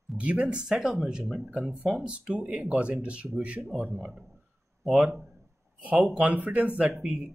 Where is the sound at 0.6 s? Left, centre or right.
Centre.